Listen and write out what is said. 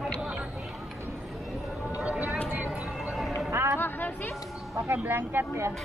Ah, pakai blanket ya.